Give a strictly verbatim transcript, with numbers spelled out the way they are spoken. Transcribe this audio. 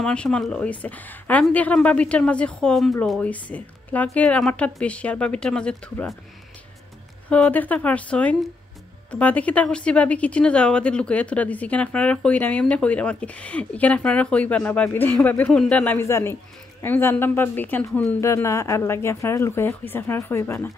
সমান সমান লইছে। আর আমি দেখলাম বাবিটার মাঝে কম লইছে লাগে, আমারটাত বেশি আর বাবিটার মাঝে থুরা। তো দেখতে পারছইন। তো বাদে কিতা করছি, ভাবি কিচেনে যাওয়া বাদে লুকাইয়া থুরা দিছি। এখানে আপনারা কইরা, আমি এমনি কইরাম আর কি, এখানে আপনারা কইবা না ভাবি, ভাবি হুন্ডা না, আমি জানি, আমি জানলাম ভাবি এখান হুন্ডা না, আর লাগে আপনারা লুকাইয়া কইছে, আপনারা কইবা না।